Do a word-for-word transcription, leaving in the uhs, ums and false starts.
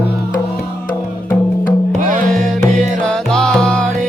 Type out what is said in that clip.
બિરદાડી.